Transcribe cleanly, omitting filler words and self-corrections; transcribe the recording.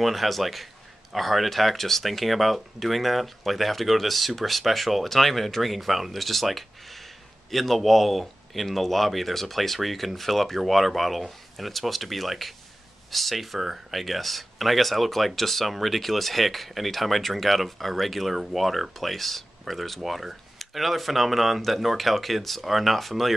Has like a heart attack just thinking about doing that. Like they have to go to this super special, it's not even a drinking fountain, there's just like in the wall in the lobby there's a place where you can fill up your water bottle, and it's supposed to be like safer, I guess. And I guess I look like just some ridiculous hick anytime I drink out of a regular water place where there's water. Another phenomenon that NorCal kids are not familiar